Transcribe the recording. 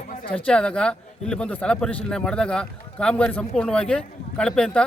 ಚರ್ಚೆ ಆದಾಗ ಇಲ್ಲಿ ಬಂದು ಸ್ಥಳ ಪರಿಶೀಲನೆ ಮಾಡಿದಾಗ ಕಾಮಗಾರಿ ಸಂಪೂರ್ಣವಾಗಿ ಕಳಪೆ ಅಂತ.